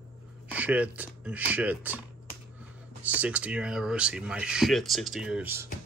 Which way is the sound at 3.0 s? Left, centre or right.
Centre.